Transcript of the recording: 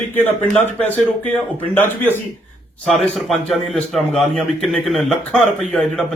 طریقے نال پنڈاں چ پیسے روکے آ، اوہ پنڈاں چ وی اسیں سارے سرپنچاں دیاں لسٹاں منگا لیاں وی کنے کنے لکھاں روپیہ جیہڑا۔